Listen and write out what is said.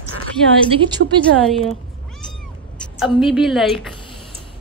यार देखिए छुपी जा रही है। अम्मी भी लाइक।